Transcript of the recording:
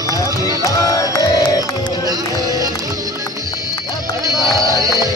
Happy birthday.